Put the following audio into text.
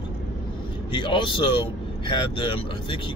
He also had them, I think he